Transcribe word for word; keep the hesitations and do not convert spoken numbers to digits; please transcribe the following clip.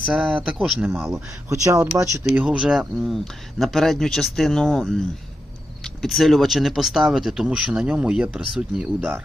Це також немало. Хоча, от бачите, його вже м, на передню частину м, підсилювача не поставити, тому що на ньому є присутній удар.